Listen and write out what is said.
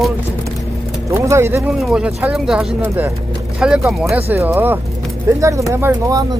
오늘 조무사 이 대표님 오셔 촬영도 하셨는데 촬영값 못 했어요. 벤자리도 몇 마리 놓았는데.